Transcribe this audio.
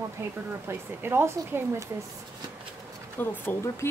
More paper to replace it. It also came with this little folder piece.